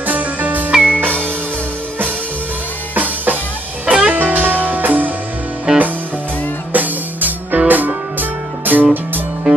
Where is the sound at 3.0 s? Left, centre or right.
Right.